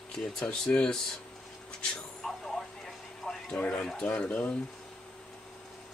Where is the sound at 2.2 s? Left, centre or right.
Centre.